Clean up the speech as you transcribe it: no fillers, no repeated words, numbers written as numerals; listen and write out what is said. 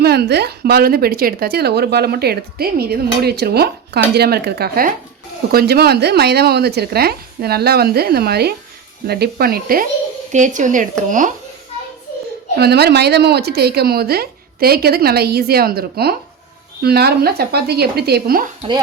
வந்து பால் வந்து பிடிச்சு எடுத்தாச்சு. இதில் ஒரு பாலை மட்டும் எடுத்துகிட்டு மீதி வந்து மூடி வச்சுருவோம் காஞ்சிடாமல் இருக்கிறதுக்காக. இப்போ கொஞ்சமாக வந்து மைதாமாக வந்து வச்சுருக்கிறேன். இதை நல்லா வந்து இந்த மாதிரி இந்த டிப் பண்ணிவிட்டு தேய்ச்சி வந்து எடுத்துருவோம். நம்ம இந்த மாதிரி மைதாமாக வச்சு தேய்க்கும் போது தேய்க்கிறதுக்கு நல்லா ஈஸியாக வந்துருக்கும். நார்மலாக சப்பாத்திக்கு எப்படி தேய்ப்போமோ அதே.